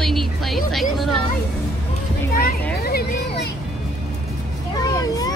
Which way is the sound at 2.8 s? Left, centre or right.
Left.